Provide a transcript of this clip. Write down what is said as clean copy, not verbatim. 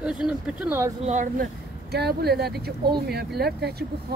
Özünün bütün arzularını qəbul elədi ki, olmaya bilər. Tək ki bu.